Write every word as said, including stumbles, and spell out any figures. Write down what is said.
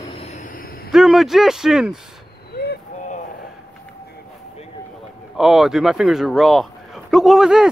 They're magicians! Oh, dude, my fingers are raw. Look, what was this?